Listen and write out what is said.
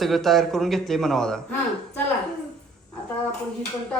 सगळं तयार करून घेतले म्हणावं आता. हा, चला आता आपण ही पण.